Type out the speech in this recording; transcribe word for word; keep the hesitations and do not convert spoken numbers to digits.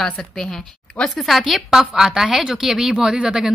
सकते हैं। और इसके साथ ये पफ आता है जो कि अभी बहुत ही ज्यादा।